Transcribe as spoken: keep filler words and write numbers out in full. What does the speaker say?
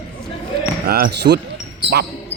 อ่าชุดปับ